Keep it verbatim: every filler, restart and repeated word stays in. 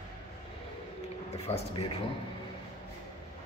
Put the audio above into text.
The first bedroom.